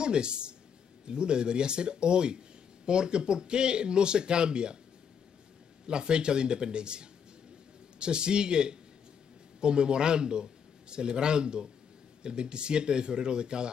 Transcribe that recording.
Lunes. El lunes debería ser hoy. Porque ¿por qué no se cambia la fecha de independencia? Se sigue conmemorando, celebrando el 27 de febrero de cada